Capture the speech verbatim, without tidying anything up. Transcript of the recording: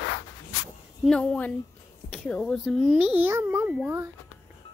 No one kills me on my watch.